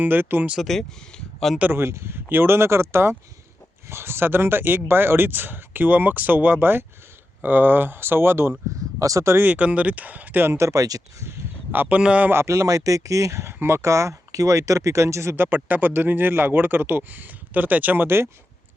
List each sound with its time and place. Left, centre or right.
0.0 s speech: right
0.6 s speech: centre
1.7 s speech: right
9.0 s speech: right
9.5 s speech: right
10.4 s speech: right
10.7 s speech: right
11.3 s a sound: right
11.9 s speech: right
12.3 s speech: right
12.5 s speech: right
13.5 s speech: right
15.4 s speech: right